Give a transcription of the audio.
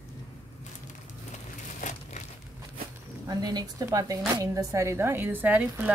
அந்த நெக்ஸ்ட்டு பார்த்தீங்கன்னா இந்த saree தான். இது saree ஃபுல்லாக.